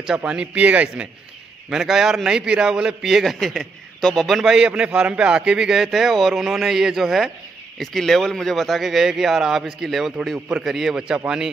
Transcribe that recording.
बच्चा पानी पिएगा इसमें। मैंने कहा यार नहीं पी रहा है, बोले पिएगा ये। तो बब्बन भाई अपने फार्म पे आके भी गए थे और उन्होंने ये जो है इसकी लेवल मुझे बता के गए कि यार आप इसकी लेवल थोड़ी ऊपर करिए, बच्चा पानी।